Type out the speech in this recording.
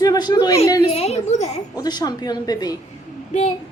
Başına da o ellerini sürme. Bu ne? O da şampiyonun bebeği. Be.